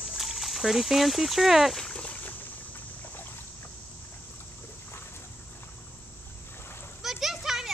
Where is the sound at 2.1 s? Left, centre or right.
Left.